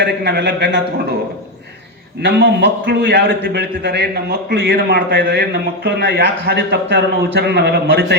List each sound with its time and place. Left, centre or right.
0.0 s a man's voice: right
2.2 s a man's voice: right